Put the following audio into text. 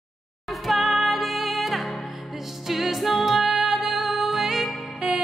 Find it out. There's just no other way.